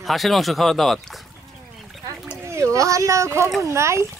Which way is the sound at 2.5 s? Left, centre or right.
Right.